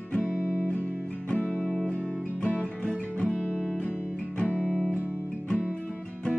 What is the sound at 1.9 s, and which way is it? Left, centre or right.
Guitar, left.